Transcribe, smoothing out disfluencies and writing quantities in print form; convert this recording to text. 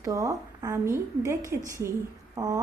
আমি দেখেছি।